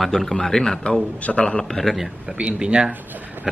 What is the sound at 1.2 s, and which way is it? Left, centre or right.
Speech, left.